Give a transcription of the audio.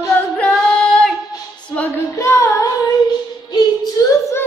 Swagger kraj i čustva.